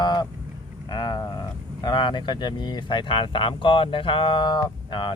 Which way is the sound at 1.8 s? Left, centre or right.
Left.